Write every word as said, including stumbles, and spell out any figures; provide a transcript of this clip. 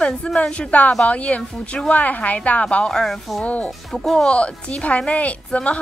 粉丝们是大饱眼福之外，还大饱耳福。不过鸡排妹怎么好？